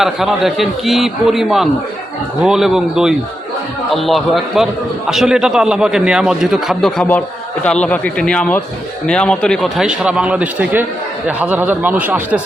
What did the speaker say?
কারখানা দেখেন কি পরিমাণ ঘোল এবং দই। আল্লাহু আকবার। আসলে এটা তো আল্লাহ পাকের নিয়ামত, যেহেতু খাদ্য খাবার এটা আল্লাহ পাকের একটি নিয়ামত। নিয়ামতেরই কথাই সারা বাংলাদেশ থেকে হাজার হাজার মানুষ আসতেছে।